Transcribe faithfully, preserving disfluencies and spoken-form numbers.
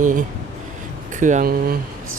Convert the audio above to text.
เครื่อง.